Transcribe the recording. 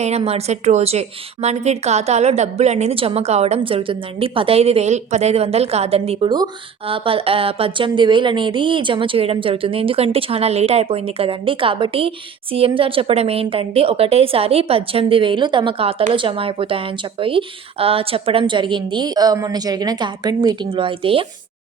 అయిన మరుసటి రోజే మనకి ఖాతాలో డబ్బులు అనేది జమ కావడం జరుగుతుందండి. 15,000, 1500 కాదండి, ఇప్పుడు 18,000 అనేది జమ చేయడం జరుగుతుంది. ఎందుకంటే చాలా లేట్ అయిపోయింది కదండి. కాబట్టి సీఎం సార్ చెప్పడం ఏంటంటే ఒకటేసారి 18,000 తమ ఖాతాలో జమ అయిపోతాయని చెప్పి చెప్పడం జరిగింది మొన్న జరిగిన క్యాబినెట్ మీటింగ్లో అయితే.